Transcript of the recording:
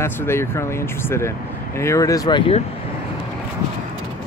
Lancer that you're currently interested in. And here it is right here.